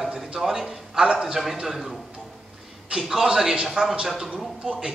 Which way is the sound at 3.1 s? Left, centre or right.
Centre.